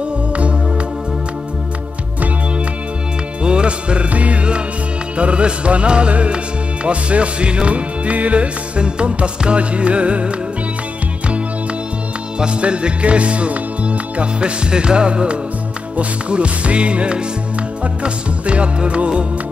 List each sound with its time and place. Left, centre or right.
3.4 s music: right
12.4 s music: right